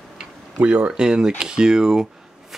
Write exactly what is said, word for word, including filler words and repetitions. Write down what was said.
We are in the queue.